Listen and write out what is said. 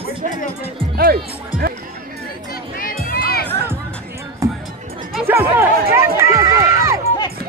Hey.